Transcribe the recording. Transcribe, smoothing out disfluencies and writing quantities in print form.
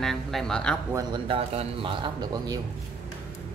Năng đây mở ốc, quên đo cho anh mở ốc được bao nhiêu.